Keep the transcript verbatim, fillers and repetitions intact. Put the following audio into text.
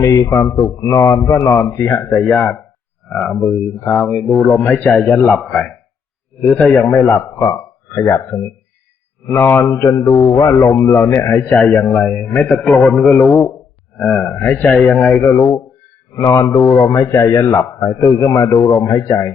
มีความสุขนอนก็นอนสีหไสยาสน์ มือเท้าดูลมหายใจยันหลับไป หรือถ้ายังไม่หลับก็ขยับตรงนี้ นอนจนดูว่าลมเราเนี่ยหายใจอย่างไรแม้แต่โกรนก็รู้ หายใจยังไงก็รู้ นอนดูลมหายใจยันหลับไปตื่นขึ้นมาดูลมหายใจ